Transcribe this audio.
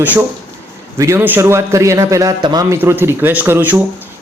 જોશો. વિડીયોની શરૂઆત કરી એના પહેલાં તમામ મિત્રોથી રિક્વેસ્ટ કરું છું.